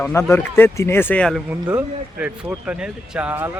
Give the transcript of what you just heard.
ఉన్న దొరికితే తినేసేయాలి ముందు. రెడ్ ఫోర్ట్ అనేది చాలా.